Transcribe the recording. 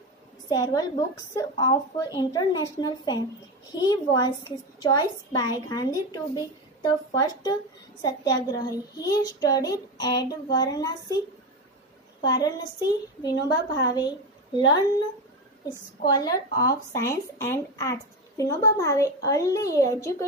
Several books of international fame. He was chosen by Gandhi to be the first Satyagrahi. He studied at Varanasi. Vinoba Bhave learned scholar of science and arts. Vinoba Bhave early education.